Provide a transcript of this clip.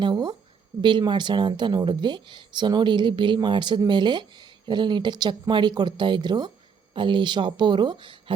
ನಾವು ಬಿಲ್ ಮಾಡಿಸೋಣ ಅಂತ ನೋಡಿದ್ವಿ. ಸೊ ನೋಡಿ, ಇಲ್ಲಿ ಬಿಲ್ ಮಾಡಿಸಿದ ಮೇಲೆ ಇವೆಲ್ಲ ನೀಟಾಗಿ ಚೆಕ್ ಮಾಡಿ ಕೊಡ್ತಾಯಿದ್ರು ಅಲ್ಲಿ ಶಾಪವರು.